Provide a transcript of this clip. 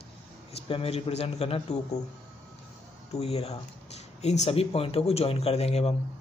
इस पर हमें रिप्रेजेंट करना 2 को, 2 ये रहा। इन सभी पॉइंटों को ज्वाइन कर देंगे अब हम।